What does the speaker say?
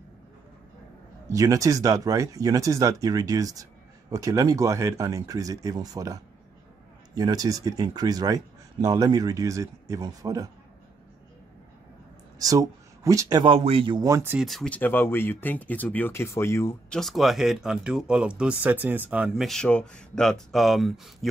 You notice that, right? You notice that it reduced. Okay, let me go ahead and increase it even further. You notice it increased, right? Now let me reduce it even further. So whichever way you want it, whichever way you think it will be okay for you, just go ahead and do all of those settings and make sure that you